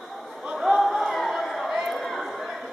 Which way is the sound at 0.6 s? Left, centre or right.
Centre.